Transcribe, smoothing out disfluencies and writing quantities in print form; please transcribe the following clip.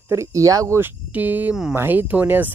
तर या गोष्टी माहीत होण्यासाठी.